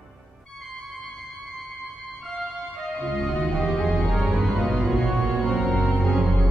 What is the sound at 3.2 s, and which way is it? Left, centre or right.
Music, centre.